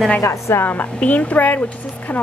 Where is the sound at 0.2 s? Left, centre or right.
Left.